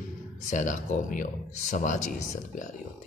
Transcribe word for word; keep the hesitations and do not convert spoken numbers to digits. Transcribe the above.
ज़्यादा कौमी और समाजी इज़्ज़त प्यारी होती।